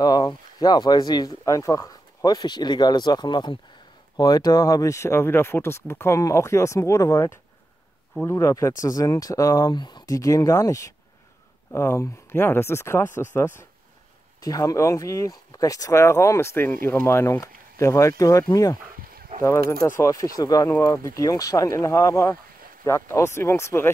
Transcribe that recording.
Ja, weil sie einfach häufig illegale Sachen machen. Heute habe ich wieder Fotos bekommen, auch hier aus dem Rodewald, wo Luderplätze sind. Die gehen gar nicht. Ja, das ist krass, ist das. Die haben irgendwie, rechtsfreier Raum ist denen ihre Meinung. Der Wald gehört mir. Dabei sind das häufig sogar nur Begehungsscheininhaber, Jagdausübungsberechtigte.